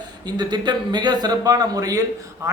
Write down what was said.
இந்த திட்டம் மிக சிறப்பான முறையில்.